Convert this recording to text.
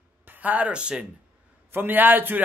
Patterson from the Attitude.